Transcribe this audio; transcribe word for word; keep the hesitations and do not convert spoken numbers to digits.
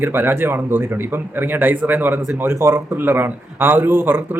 പരാജയമാണെന്ന് തോന്നിയിട്ടുണ്ട്. ഇപ്പം ഇറങ്ങിയ ഡൈസർ എന്ന് പറയുന്ന സിനിമ ഒരു ഹൊറർ ത്രില്ലറാണ്. ആ ഒരു ഹൊറർ.